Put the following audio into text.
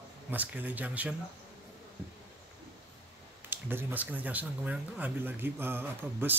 Maskele Junction. Dari Maskele Junction kemudian ambil lagi bus.